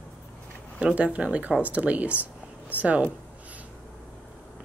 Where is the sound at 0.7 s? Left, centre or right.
Right.